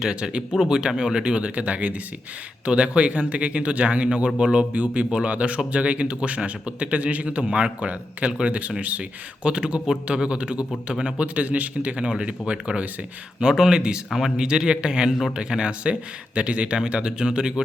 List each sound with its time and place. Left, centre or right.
0.0 s speech: right
8.8 s speech: right
13.4 s speech: centre
14.1 s speech: centre
14.3 s speech: right